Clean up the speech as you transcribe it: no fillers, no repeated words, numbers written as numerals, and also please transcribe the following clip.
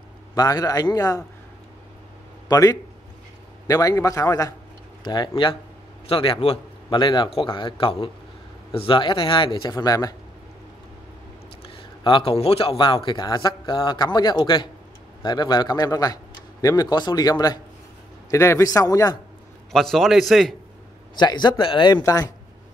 Và cái ánh Plit, nếu mà anh bác tháo này ra. Đấy nhá, rất là đẹp luôn. Và đây là có cả cái cổng RS22 để chạy phần mềm này. Cổng hỗ trợ vào kể cả jack cắm nhé, ok. Đấy, bác về cắm em bác này. Nếu mình có 6 ly cắm vào đây. Thì đây là phía sau nhá. Quạt gió DC chạy rất là êm tai.